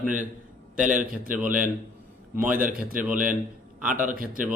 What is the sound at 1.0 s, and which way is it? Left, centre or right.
A man's voice, right.